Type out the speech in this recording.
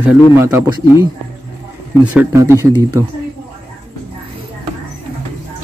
Sa luma, tapos i-insert natin siya dito.